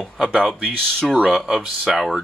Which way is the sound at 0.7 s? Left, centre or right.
Centre.